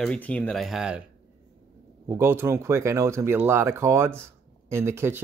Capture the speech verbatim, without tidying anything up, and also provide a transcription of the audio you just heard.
Every team that I had. We'll go through them quick. I know it's gonna be a lot of cards in the kitchen.